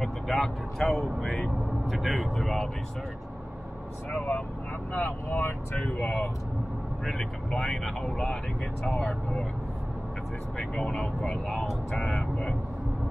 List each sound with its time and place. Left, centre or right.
0.0 s speech: centre
4.9 s speech: left
5.8 s speech: centre
7.1 s speech: centre
8.8 s speech: centre
10.6 s speech: centre